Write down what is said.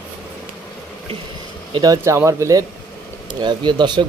এটা হচ্ছে আমার প্লেট। প্রিয় দর্শক।